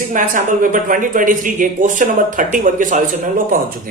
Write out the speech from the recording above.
Math sample paper 2023 के question number 31 के solution में हम लोग पहुंच चुके हैं।